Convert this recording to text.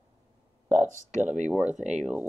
That's gonna be worth a